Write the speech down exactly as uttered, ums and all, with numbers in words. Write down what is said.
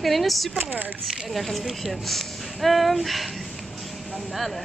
Ik ben in de supermarkt en daar gaat een briefje. Um, bananen.